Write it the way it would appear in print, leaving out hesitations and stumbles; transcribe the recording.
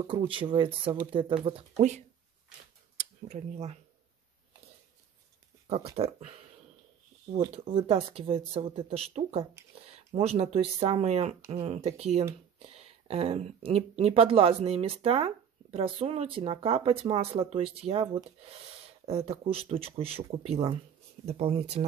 Выкручивается вот это вот. Ой, уронила. Как-то вот вытаскивается вот эта штука. Можно, то есть, самые такие неподлазные места просунуть и накапать масло. То есть я вот такую штучку еще купила дополнительно.